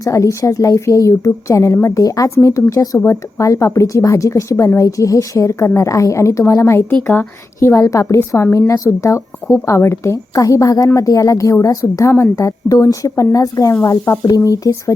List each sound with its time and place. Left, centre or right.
0.0 s a woman's voice: left
7.1 s speech: left
7.7 s a woman's voice: left